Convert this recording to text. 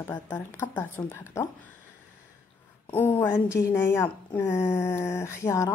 بهذه الطريقة، قطعتهم بهكذا. وعندي هنايا خياره.